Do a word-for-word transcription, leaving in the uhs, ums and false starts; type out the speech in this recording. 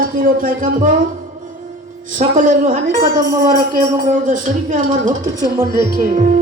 পীর ও পাইকাম্বর সকলের রুহানি কদম মোবারকে এবং রওজা শরীফে আমার ভক্তি চুম্বন রেখে।